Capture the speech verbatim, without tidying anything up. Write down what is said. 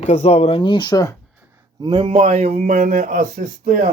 Казав раніше, немає в мене асистента.